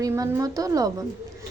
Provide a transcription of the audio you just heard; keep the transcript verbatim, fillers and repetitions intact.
পরিমাণ মতো লবণ।